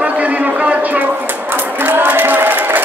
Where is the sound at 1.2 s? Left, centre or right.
Right.